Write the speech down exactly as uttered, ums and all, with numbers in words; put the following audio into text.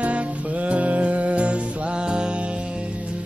Blackbird fly.